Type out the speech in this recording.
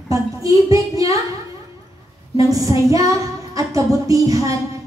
Pag-ibig niya, ng saya at kabutihan.